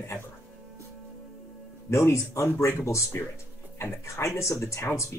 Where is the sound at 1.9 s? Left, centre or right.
Left.